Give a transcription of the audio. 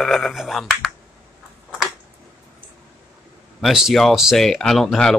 Most of y'all say, I don't know how to